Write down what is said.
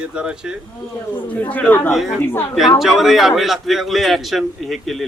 जराशे त्यांच्यावरही आम्ही strictly action हे केलेली.